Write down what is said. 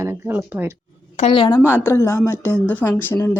എളുപ്പമായിരിക്കും. കല്യാണം മാത്രമല്ല, മറ്റെന്ത് ഫംഗ്ഷൻ.